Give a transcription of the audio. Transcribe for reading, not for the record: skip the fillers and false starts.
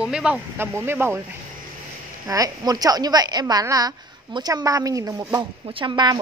40 bầu, tầm 40 bầu rồi phải. Đấy, một chậu như vậy em bán là 130.000 đồng một bầu, 130.